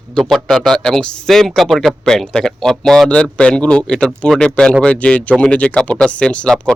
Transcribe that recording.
দোপাট্টাটা এবং সেম কাপড় একটা প্যান্ট। দেখেন আপনাদের প্যান্টগুলো, এটার পুরোটাই প্যান্ট হবে যে জমিনে যে কাপড়টা সেম স্ল্যাব।